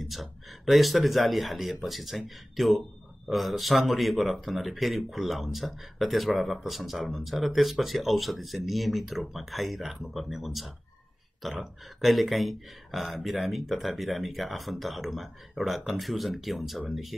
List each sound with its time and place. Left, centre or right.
0.1 s speech: centre